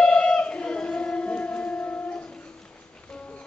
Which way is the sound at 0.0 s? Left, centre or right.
Centre.